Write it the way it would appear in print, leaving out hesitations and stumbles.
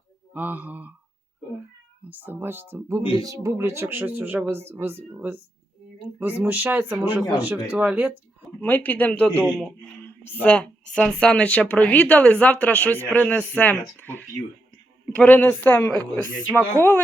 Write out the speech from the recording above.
Ага. Все, бачите, бублічок щось уже возмущається, може, хоче в туалет. Ми підемо додому. Все, Сан Санича провідали, завтра щось принесемо. Поп'ю. Перенесемо смаколик.